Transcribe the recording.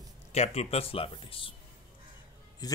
Capital plus liabilities. Is.